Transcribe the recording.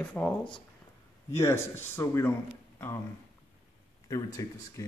Falls? Yes, so we don't irritate the skin.